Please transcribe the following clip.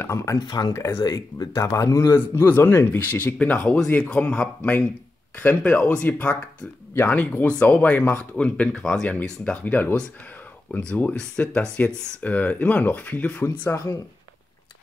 Am Anfang, also da war nur Sondeln wichtig. Ich bin nach Hause gekommen, hab meinen Krempel ausgepackt, ja nicht groß sauber gemacht und bin quasi am nächsten Tag wieder los. Und so ist es, dass jetzt immer noch viele Fundsachen